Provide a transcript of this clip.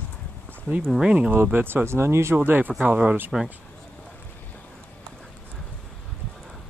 It's even raining a little bit, so it's an unusual day for Colorado Springs.